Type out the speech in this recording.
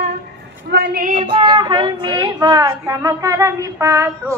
వనేవా హల్మేవా సమకర నిపాతో.